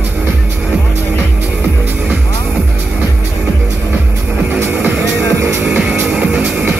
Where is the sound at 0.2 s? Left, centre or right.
Right.